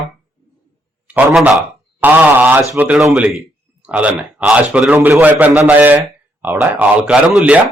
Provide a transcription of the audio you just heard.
ഓർമ്മണ്ടാ? ആ ആശുപത്രിയുടെ മുമ്പിലേക്ക്. അതന്നെ, ആശുപത്രിയുടെ മുമ്പിൽ പോയപ്പോ എന്താണ്ടായേ? അവിടെ ആൾക്കാരൊന്നുമില്ല.